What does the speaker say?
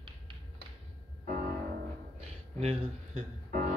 No.